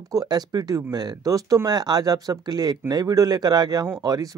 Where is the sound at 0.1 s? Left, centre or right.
Right.